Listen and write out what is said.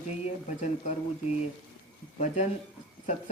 જોઈએ, ભજન કરવું જોઈએ. ભજન સત્સંગ.